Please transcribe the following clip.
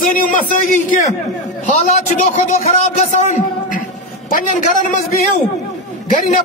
زٲنِو مسٲوی کینٛہہ۔ حالات چھِ دۄہ کھۄتہٕ دۄہ خراب گژھان۔ پننٮ۪ن گرن منٛز بِہِو، گرِ۔